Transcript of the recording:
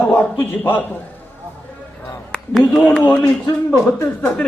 वाट तुझी पाहतो. भिजून ओली चिंब होते सगळे.